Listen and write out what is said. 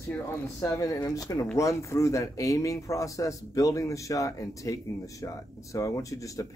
Here on the 7, and I'm just going to run through that aiming process, building the shot and taking the shot. And so I want you just to